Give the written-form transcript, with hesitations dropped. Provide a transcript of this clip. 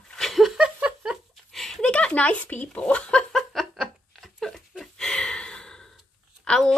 They got nice people. I